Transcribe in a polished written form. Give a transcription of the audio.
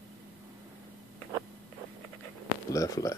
Left, left.